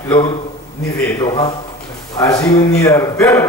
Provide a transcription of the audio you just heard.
Lo ni ve tawh kha a junior ber.